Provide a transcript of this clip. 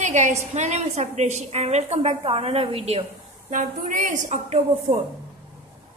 Hey guys, my name is Saptarishi and welcome back to another video. Now today is October 4th.